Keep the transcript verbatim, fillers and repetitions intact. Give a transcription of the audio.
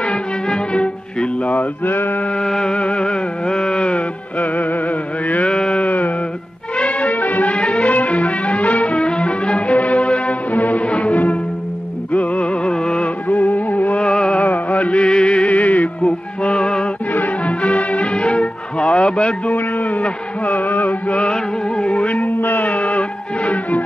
في العذاب آيات. جاروا عليه كفار عبدوا الحجر والنار.